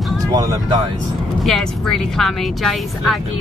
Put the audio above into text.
It's one of them days. Yeah, it's really clammy. Jay's Aggie.